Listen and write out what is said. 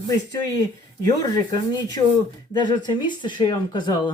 Без цієї йоржика нічого, навіть це місце, що я вам казала.